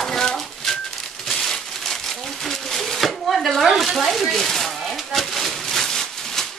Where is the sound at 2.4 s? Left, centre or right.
Centre.